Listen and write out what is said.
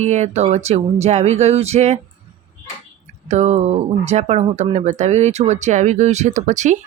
તો વચ્ચે ઊંઝા આવી ગયું છે, તો ઊંઝા પણ હું તમને બતાવી રહી છું, વચ્ચે આવી ગયું છે. તો પછી.